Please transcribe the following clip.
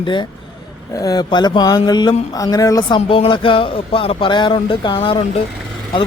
പല ഭാഗങ്ങളിലും അങ്ങനെയുള്ള സംഭവങ്ങളൊക്കെ പറയാറുണ്ട്, കാണാറുണ്ട്. അത്.